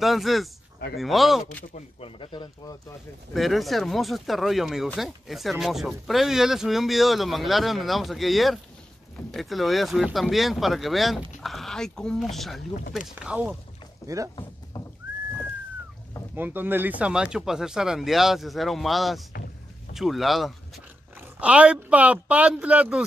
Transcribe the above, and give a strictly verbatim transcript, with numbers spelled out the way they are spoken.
Entonces, ni modo. Pero es hermoso este arroyo, amigos, ¿eh? Es hermoso. Previo ya les subí un video de los manglares donde andamos aquí ayer. Este lo voy a subir también para que vean. Ay, cómo salió pescado. Mira. Un montón de lisa macho para hacer zarandeadas y hacer ahumadas. Chulada. Ay, papantla, tu